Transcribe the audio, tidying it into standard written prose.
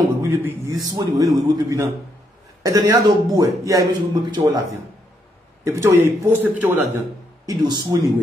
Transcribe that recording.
We baby, yi suẹn ni wẹ baby na. Ẹdẹ ne iran do gbe uẹ, iran make sure gbe picture wẹ ladian. E picture wẹ, I post picture wẹ ladian, I do suẹn ni wẹ.